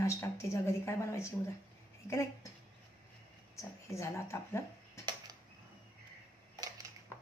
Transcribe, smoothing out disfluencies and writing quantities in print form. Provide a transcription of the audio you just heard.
नाश्ता तिच्या घरी काय बनवायची उद्या, आहे का नाही? चल, हे झालं आता आपलं.